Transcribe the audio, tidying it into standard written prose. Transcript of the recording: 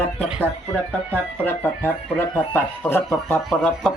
แป๊บแป๊บแป๊บแป๊บแป๊บแป๊บแป๊บแป๊บแป๊บแป๊บแป๊บแป๊บแป๊บแป๊บ